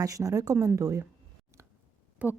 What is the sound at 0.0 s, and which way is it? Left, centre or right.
Speech, right.